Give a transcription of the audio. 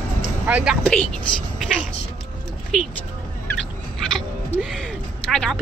I got peach. Peach. Peach. I got.